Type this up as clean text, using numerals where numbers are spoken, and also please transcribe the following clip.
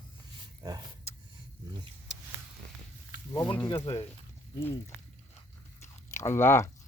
লবণ ঠিক আছে। আল্লাহ।